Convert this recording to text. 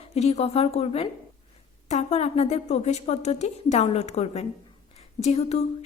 Recover করবেন। তারপর আপনাদের প্রবেশপত্রটি ডাউনলোড করবেন। যেহেতু